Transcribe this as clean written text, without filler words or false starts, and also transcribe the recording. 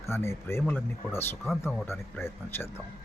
కానీ ప్రేమలన్నీ కూడా సుఖాంతం అవడానికి ప్రయత్నం చేద్దాం.